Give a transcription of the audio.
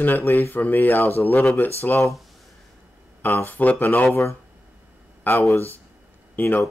Fortunately for me, I was a little bit slow flipping over. I was,